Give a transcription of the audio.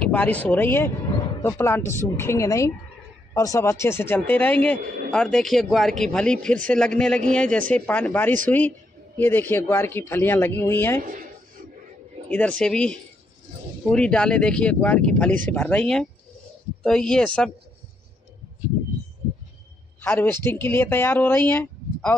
बारिश हो रही है तो प्लांट सूखेंगे नहीं और सब अच्छे से चलते रहेंगे। और देखिए ग्वार की फली फिर से लगने लगी है, जैसे बारिश हुई। ये देखिए ग्वार की फलियां लगी हुई हैं, इधर से भी पूरी डालें देखिए ग्वार की फली से भर रही हैं। तो ये सब हार्वेस्टिंग के लिए तैयार हो रही हैं। और।